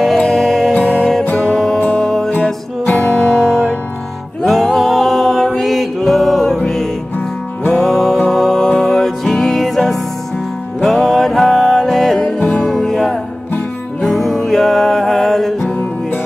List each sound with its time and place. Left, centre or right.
0.0 s music: centre
0.7 s music: left
1.4 s music: centre
2.8 s music: left
3.1 s music: left
4.5 s music: centre
7.7 s music: centre
12.2 s music: left
12.5 s music: centre